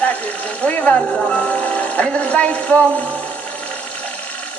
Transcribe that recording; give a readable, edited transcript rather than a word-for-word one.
Tak jest, dziękuję bardzo. A więc, drodzy Państwo,